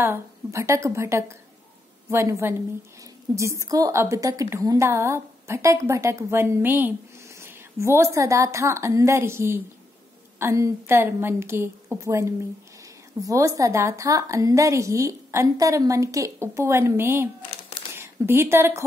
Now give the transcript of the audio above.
भटक भटक one one में, जिसको अब तक ढूंढा भटक भटक वन में, वो सदा था अंदर ही अंतर मन के उपवन में, वो सदा था अंदर ही अंतर मन के उपवन में, भीतर।